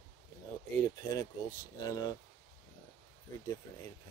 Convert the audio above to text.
You know, Eight of Pentacles, and very different Eight of Pentacles.